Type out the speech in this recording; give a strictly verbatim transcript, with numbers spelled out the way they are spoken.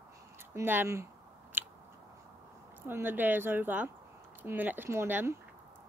And then when the day is over, and the next morning,